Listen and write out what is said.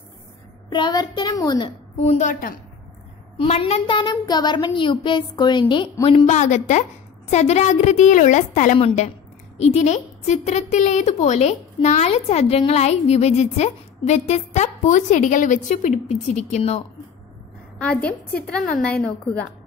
പ്രവർത്തനം 3. പൂന്തോട്ടം. മണ്ണന്താനം government UP സ്കൂളിന്റെ മുൻഭാഗത്ത് ചതുരാകൃതിയിലുള്ള സ്ഥലമുണ്ട്. ഇതിനെ ചിത്രത്തിലേതുപോലെ 4 ചതുരങ്ങളായി വിഭജിച്ച് വ്യത്യസ്ത പൂച്ചെടികൾ വെച്ച് പിടിപ്പിച്ചിരിക്കുന്നു. ആദ്യം ചിത്രം നന്നായി നോക്കുക.